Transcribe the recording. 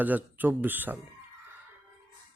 2024 সাল।